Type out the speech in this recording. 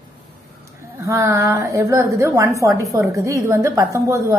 எவ்வளோ இருக்குது? 144 இருக்குது. இது வந்து 19.